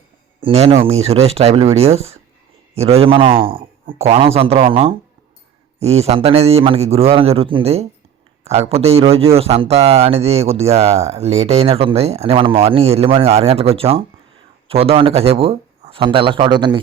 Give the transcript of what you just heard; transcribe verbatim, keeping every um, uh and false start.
నేను మీ Suresh tribal videos. ఈరోజు మనం కోనం సంతలో ఉన్నాం. ఈ సంత అనేది మనకి గురువారం జరుగుతుంది. కాకపోతే ఈరోజు సంత అనేది కొద్దిగా లేట్ అయినట్టుంది. అంటే మనం morning early morning ఆరు గంటలకు వచ్చాం. చూద్దామండి కాసేపు సంత ఎలా స్టార్ట్ అవుతుంది మీకు.